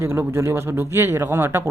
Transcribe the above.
যেগুলো জলীয় বাষ্প ঢুকিয়ে এরকম একটা।